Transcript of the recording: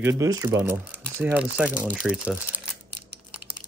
Good booster bundle. Let's see how the second one treats us.